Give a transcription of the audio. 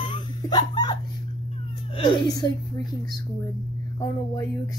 It tastes like freaking squid. I don't know what you